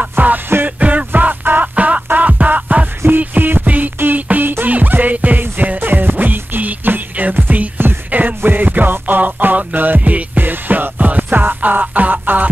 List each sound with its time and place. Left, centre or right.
0.2 s music: right
0.7 s music: right
1.8 s music: right
3.6 s music: right
5.8 s music: right
8.4 s music: right
8.6 s music: right
10.4 s music: right
11.0 s music: right